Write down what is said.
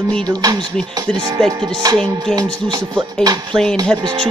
Me to lose me. Then it's back to the same games. Lucifer ain't playing. Heaven's true.